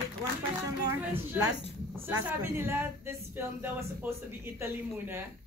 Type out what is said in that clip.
One question more. Last. last So sabi question. Nila, this film daw was supposed to be Italy muna.